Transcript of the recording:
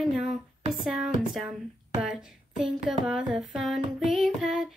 Know it sounds dumb, but think of all the fun we've had.